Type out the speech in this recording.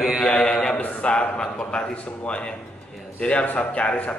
Biayanya besar, transportasi semuanya. Jadi harus cari satu.